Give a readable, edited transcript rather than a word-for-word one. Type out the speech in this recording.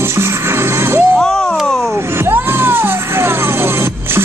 Oh!